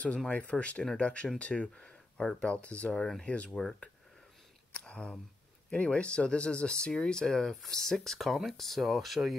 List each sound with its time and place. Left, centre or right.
0.3 s speech: left
4.7 s a sound: centre
5.7 s speech: centre